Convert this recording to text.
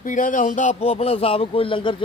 پیراں دا ہوندا آپو اپنا حساب، کوئی لنگر چ۔